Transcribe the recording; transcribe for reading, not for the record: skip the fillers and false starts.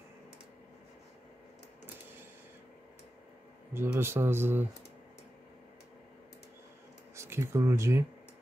Że wyszła z kilku ludzi.